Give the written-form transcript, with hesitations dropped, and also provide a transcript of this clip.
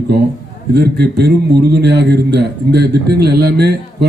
இதற்கு பெரும் உறுதுணையாக இருந்த இந்த திட்டங்கள் எல்லாமே.